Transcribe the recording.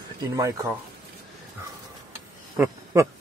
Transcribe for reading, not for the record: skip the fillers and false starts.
In my car.